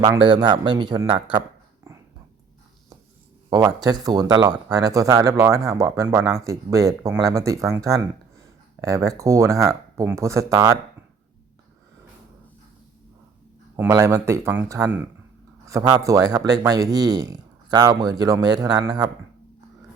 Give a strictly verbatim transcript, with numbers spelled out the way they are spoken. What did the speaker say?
บางเดิมนะครับ ไม่มีชนหนักครับ ประวัติเช็คศูนย์ตลอดภายในตัวซ่าเรียบร้อยนะฮะเบาะเป็นเบาะหนังสีเบจพวงมาลัย multifunction แอร์แบ็กคู่นะฮะ ปุ่ม push start พวงมาลัย multifunction สภาพสวยครับ เลขไมล์อยู่ที่ เก้าหมื่น กิโลเมตรเท่านั้นนะครับ